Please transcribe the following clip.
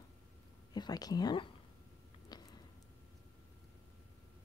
if I can.